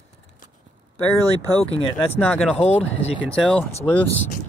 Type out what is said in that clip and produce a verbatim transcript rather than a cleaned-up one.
Barely poking it. That's not gonna hold, as you can tell, it's loose.